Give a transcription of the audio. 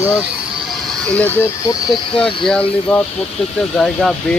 এদের প্রত্যেকটা gear liver, প্রত্যেকটা জায়গা।